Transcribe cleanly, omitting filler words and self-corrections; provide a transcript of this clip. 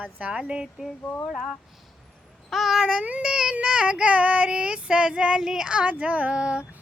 झाले ते गोळा. आनंदी नगरी सजली आज.